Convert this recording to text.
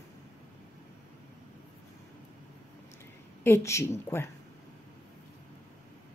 E 5.